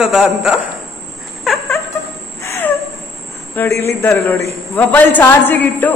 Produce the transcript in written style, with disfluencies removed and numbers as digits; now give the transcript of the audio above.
ಅಂತ ನೋಡಿ ಇಲ್ಲಿದ್ದಾರೆ ನೋಡಿ. ಮೊಬೈಲ್ ಚಾರ್ಜಿಗೆ ಇಟ್ಟು.